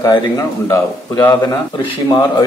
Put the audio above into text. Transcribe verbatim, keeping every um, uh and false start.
കാര്യങ്ങൾ ഉണ്ടാവും. പുരാതന ഋഷിമാർ.